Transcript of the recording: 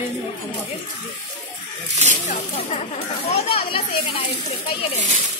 போதும், அதெல்லாம் செய்ய வேணாம். எடுத்துரு, கையெடு.